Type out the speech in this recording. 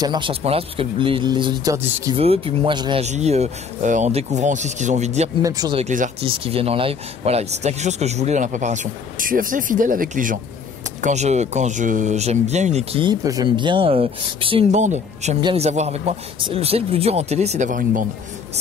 Si elle marche à ce point-là, c'est parce que les auditeurs disent ce qu'ils veulent, puis moi je réagis en découvrant aussi ce qu'ils ont envie de dire. Même chose avec les artistes qui viennent en live. Voilà, c'est quelque chose que je voulais dans la préparation. Je suis assez fidèle avec les gens. Quand j'aime bien une équipe, j'aime bien, puis c'est une bande, j'aime bien les avoir avec moi. C'est le plus dur en télé, c'est d'avoir une bande.